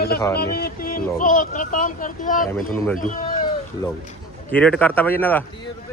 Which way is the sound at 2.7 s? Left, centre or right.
Centre.